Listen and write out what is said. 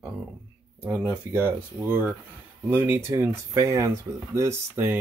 I don't know if you guys were Looney Tunes fans, but this thing.